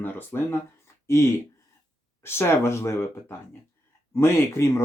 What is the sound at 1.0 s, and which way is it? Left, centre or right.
Speech, left.